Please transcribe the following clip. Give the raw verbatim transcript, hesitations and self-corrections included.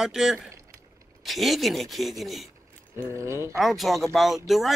Out there kicking it, kicking it. Mm-hmm. I'm talking about the right.